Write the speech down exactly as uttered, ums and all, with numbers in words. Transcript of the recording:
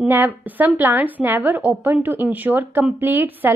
Some plants never open to ensure complete self.